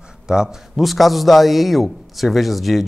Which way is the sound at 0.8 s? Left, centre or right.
Centre.